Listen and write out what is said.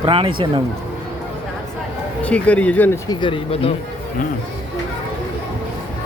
પ્રાણી છે નવું. છી કરીએ જો ને, છી કરી બતાવો. હમ.